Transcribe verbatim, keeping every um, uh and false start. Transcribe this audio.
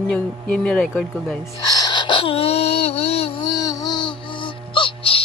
Yung, yung ni-record ko, guys.